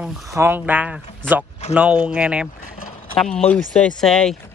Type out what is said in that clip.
Honda Giorno nghe anh em, 50cc.